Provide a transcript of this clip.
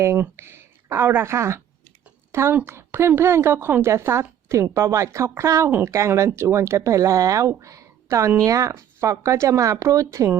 ง เอาละค่ะ ทั้งเพื่อนๆก็คงจะทราบถึงประวัติคร่าวๆของแกงรัญจวนกันไปแล้ว ตอนนี้ฟอกก็จะมาพูดถึง